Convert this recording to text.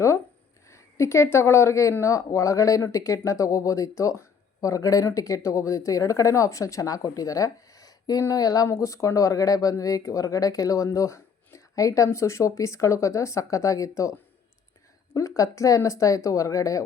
Ticket ತಗೊಳ್ಳೋರಿಗೆ ಇನ್ನು ಒಳಗಡೆನೂ ಟಿಕೆಟ್ನ ತೊಗೋಬೋದಿತ್ತು, ಹೊರಗಡೆನೂ ticket ತೊಗೋಬೋದಿತ್ತು. ಎರಡು ಕಡೆನೂ ಆಪ್ಷನ್ ಚೆನ್ನಾಗಿ ಕೊಟ್ಟಿದ್ದಾರೆ. ಇನ್ನು ಎಲ್ಲ ಮುಗಿಸ್ಕೊಂಡು ಹೊರಗಡೆ ಬಂದ್ವಿ. ಹೊರಗಡೆ ಕೆಲವೊಂದು ಐಟಮ್ಸು, ಶೋ ಪೀಸ್ಗಳು ಸಖತ್ತಾಗಿತ್ತು. ಫುಲ್ ಕತ್ತಲೆ ಅನ್ನಿಸ್ತಾ ಇತ್ತು ಹೊರಗಡೆ.